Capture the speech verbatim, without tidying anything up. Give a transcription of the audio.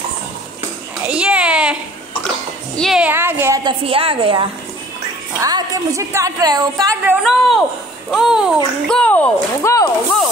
ये ये आ गया तफी, आ गया, आके मुझे काट रहे हो, काट रहे हो। नो, ओ गो गो गो।